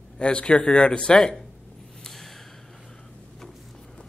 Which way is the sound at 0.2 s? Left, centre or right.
Left.